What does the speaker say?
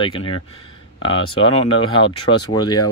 Taken here. So I don't know how trustworthy I